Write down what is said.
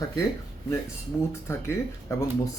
থাকে, স্মুথ থাকে এবং।